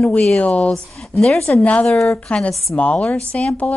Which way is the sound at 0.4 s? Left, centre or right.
Left.